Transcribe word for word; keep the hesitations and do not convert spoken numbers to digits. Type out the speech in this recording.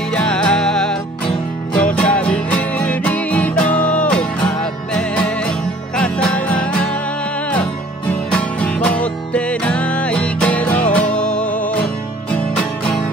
だ。土砂降りの雨、傘は持ってないけど。